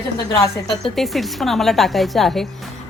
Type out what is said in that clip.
Grass येतात, तर ते सीड्स पण आम्हाला टाकायचे आहे.